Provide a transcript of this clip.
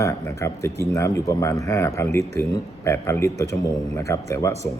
ากนะครับ จะกินน้ำอยู่ประมาณ 5,000 ลิตรถึง 8,000 ลิตรต่อชั่วโมงนะครับ แต่ว่าส่ง